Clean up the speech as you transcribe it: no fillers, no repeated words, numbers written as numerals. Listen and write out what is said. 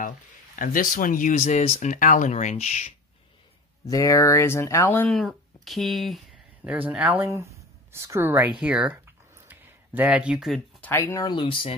And this one uses an Allen wrench. There is an Allen key, there's an Allen screw right here that you could tighten or loosen.